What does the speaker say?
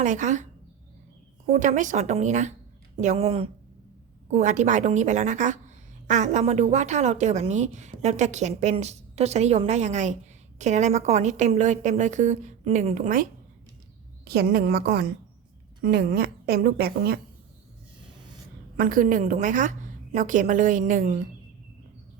อะไรคะ ครูจะไม่สอนตรงนี้นะ เดี๋ยวงง ครูอธิบายตรงนี้ไปแล้วนะคะ อ่ะ เรามาดูว่าถ้าเราเจอแบบนี้ เราจะเขียนเป็นทศนิยมได้ยังไง เขียนอะไรมาก่อนนี่เต็มเลย เต็มเลยคือ1ถูกไหม เขียน1มาก่อน1เนี่ยเต็มรูปแบบตรงเนี้ย มันคือ1ถูกไหมคะ เราเขียนมาเลย1